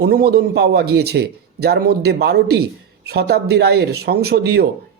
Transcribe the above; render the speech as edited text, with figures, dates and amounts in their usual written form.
অনুমোদন পাওয়া গিয়েছে, যার মধ্যে 12টি শতাব্দী রায়ের সংসদীয়।